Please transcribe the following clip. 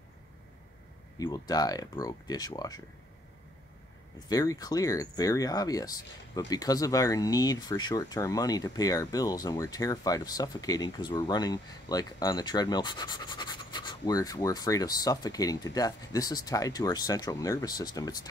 You will die a broke dishwasher. It's very clear, it's very obvious. But because of our need for short-term money to pay our bills, and we're terrified of suffocating because we're running like on the treadmill, we're afraid of suffocating to death. This is tied to our central nervous system. It's